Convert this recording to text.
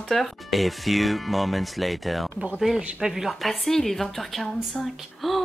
A few moments later. Bordel, j'ai pas vu l'heure passer, il est 20h45. Oh,